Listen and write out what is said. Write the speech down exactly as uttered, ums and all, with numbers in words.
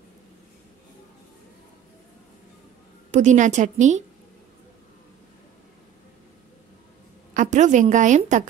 புதினா சட்னி, அப்புறம் வெங்காயம், தக்காளி.